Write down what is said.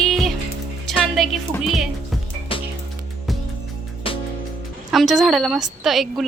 छानपैकी फुगली आहे. आमच्या झाडाला मस्त एक गुलाब.